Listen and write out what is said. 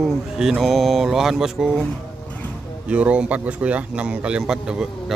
Hino Lohan bosku, Euro 4 bosku ya, 6x4.